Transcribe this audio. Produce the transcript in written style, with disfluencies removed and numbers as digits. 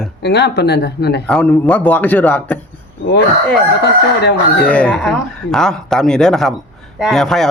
งามปานนั้นจ้ะนั่นแหละ เอาไว้บอกชื่อดอก โอ้ยบ่ทันโจ้เดียวหัน เจ้ เอาตามนี้เด้อนะครับ จ้ะ แม่ไพ่เอา